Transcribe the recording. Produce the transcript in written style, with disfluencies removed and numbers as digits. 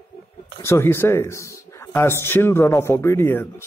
So he says, as children of obedience.